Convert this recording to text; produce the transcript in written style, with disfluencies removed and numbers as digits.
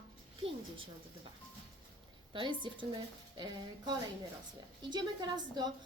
52. To jest, dziewczyny, kolejny rozmiar. Idziemy teraz do